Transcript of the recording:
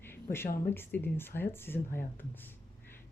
Başarmak istediğiniz hayat sizin hayatınız.